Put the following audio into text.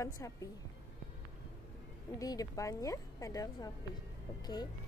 Sapi. Di depannya kandang sapi. Oke.